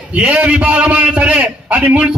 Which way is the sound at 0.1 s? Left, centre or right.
Centre.